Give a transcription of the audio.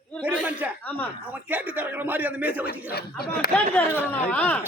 பெரிய மனுஷன். ஆமா. அவன் கேட்டு திறக்கிற மாதிரி அந்த மேசை வச்சுக்கிறான். அப்ப அவன் கேட்டு இருக்கிறான்.